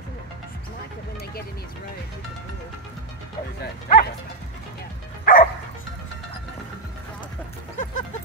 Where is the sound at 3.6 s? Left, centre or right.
Left.